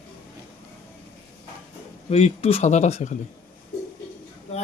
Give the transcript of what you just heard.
ওই একটু সাদাটা আছে খালি।